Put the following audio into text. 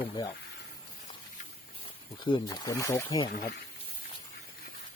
งแล้ว เมื่อคืนนี่ฝนตกแห้งครับ